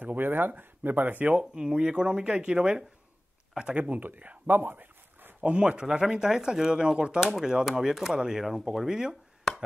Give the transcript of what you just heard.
Que os voy a dejar, me pareció muy económica y quiero ver hasta qué punto llega. Vamos a ver. Os muestro las herramientas estas, yo lo tengo cortado porque ya lo tengo abierto para aligerar un poco el vídeo.